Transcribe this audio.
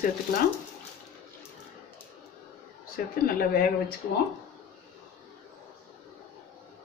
சேர்த்துக்கலாம். சேர்த்து நல்லா வேக வச்சுக்குவோம்.